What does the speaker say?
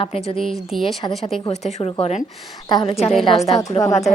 আপনি যদি দিয়ে সাথে সাথে ঘষতে শুরু করেন তাহলে কিন্তু এই লাল দাগগুলো।